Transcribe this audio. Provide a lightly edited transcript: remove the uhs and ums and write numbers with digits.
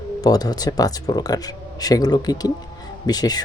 পদ হচ্ছে 5 প্রকার। সেগুলো কি কি? বিশেষ্য।